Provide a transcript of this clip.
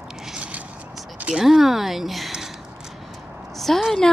So, yan. Sana.